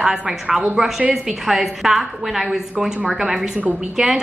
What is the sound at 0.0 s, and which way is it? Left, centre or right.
A woman's voice, centre.